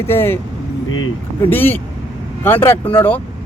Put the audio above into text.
అయితే D contract ఉన్నాడో.